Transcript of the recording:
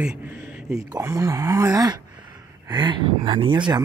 Y cómo no, ¿verdad? La niña se llama.